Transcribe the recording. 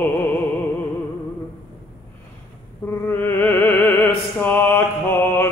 Resta con.